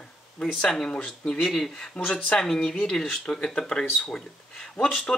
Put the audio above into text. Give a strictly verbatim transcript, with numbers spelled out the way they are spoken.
Вы сами, может, не верили, может, сами не верили, что это происходит. Вот что.